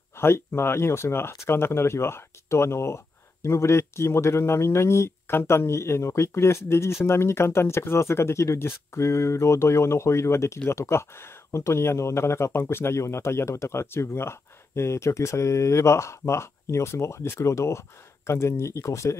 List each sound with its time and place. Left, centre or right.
0.2 s speech: left